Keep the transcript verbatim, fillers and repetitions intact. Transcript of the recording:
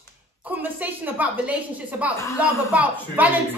Conversation about relationships, about love, about True. Valentine's.